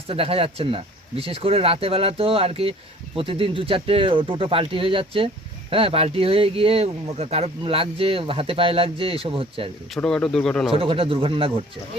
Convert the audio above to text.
রাস্তা দেখা যাচ্ছে না, বিশেষ করে রাতের বেলা তো আর কি প্রতিদিন দু চারটে টোটো পাল্টি হয়ে যাচ্ছে। হ্যাঁ, পাল্টি হয়ে গিয়ে কারো লাগছে, হাতে পায়ে লাগছে, এসব হচ্ছে আর কি। ছোটোখাটো দুর্ঘটনা। ছোটোখাটো দুর্ঘটনা ঘটছে।